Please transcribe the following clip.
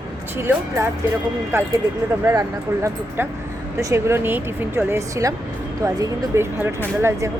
ছিল, প্লাস যেরকম কালকে দেখলে তোমরা রান্না করলাম টুকটাক, তো সেগুলো নিয়েই টিফিন চলে এসেছিলাম। তো আজকে কিন্তু বেশ ভালো ঠান্ডা লাগছে এখন।